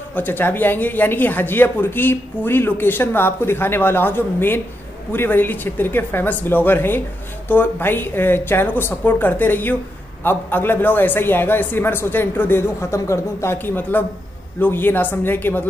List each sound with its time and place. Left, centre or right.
0.1 s speech: left